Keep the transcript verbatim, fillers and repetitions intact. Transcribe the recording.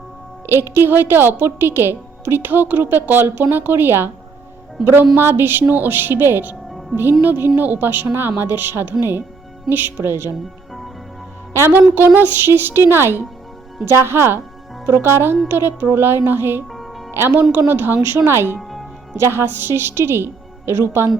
একটি হইতে অপরটিকে পৃথক রূপে কল্পনা করিয়া ব্রহ্মা, বিষ্ণু ও শিবের ভিন্ন ভিন্ন উপাসনা আমাদের সাধনে নিষ্প্রয়োজন। এমন কোনো সৃষ্টি নাই যাহা প্রকারান্তরে প্রলয় নহে, এমন কোনো ধ্বংস নাই যাহা সৃষ্টিরই রূপান্তর।